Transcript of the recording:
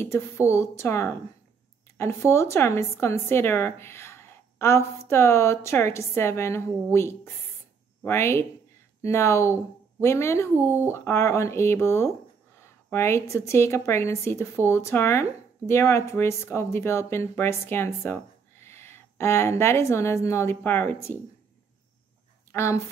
To full term. And full term is considered after 37 weeks, right? Now, women who are unable, right, to take a pregnancy to full term, they're at risk of developing breast cancer. And that is known as nulliparity.